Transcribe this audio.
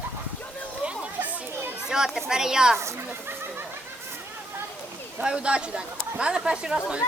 Все, тепер я. Давай удачі, Даня. У мене перший раз.